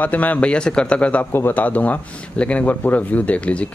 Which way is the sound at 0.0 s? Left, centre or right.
Left.